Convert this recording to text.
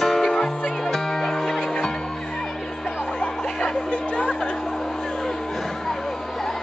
He won't see you. He does.